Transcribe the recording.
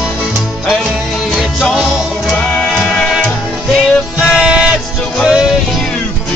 Hey, it's alright if that's the way you